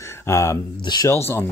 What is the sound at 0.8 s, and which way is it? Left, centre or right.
Speech, left.